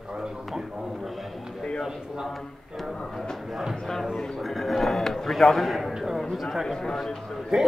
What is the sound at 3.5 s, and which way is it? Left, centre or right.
A man's voice, centre.